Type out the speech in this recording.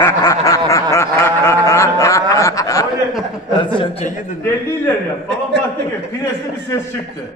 Öyle Delliler ya. Babam baktı ki piresli bir ses çıktı.